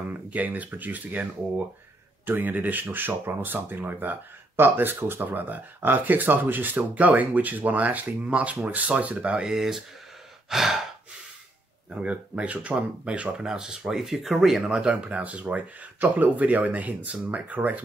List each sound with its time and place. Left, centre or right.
0.1 s speech: right
2.2 s speech: right; by 10.9 s centre
11.9 s speech: centre